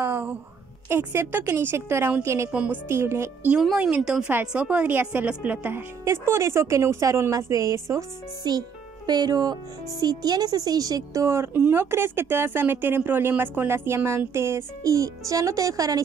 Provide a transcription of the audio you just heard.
Excepto que el inyector aún tiene combustible y un movimiento en falso podría hacerlo explotar. ¿Es por eso que no usaron más de esos? Sí. Pero si tienes ese inyector, ¿no crees que te vas a meter en problemas con las diamantes y ya no te dejarán